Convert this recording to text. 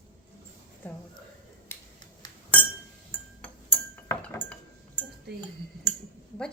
Так. Ух ти.